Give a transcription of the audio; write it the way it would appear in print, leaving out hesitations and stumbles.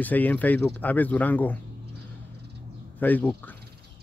Dice ahí en Facebook, Aves Durango. Facebook.